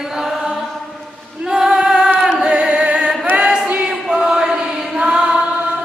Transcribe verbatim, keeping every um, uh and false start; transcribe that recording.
На небеснім полі.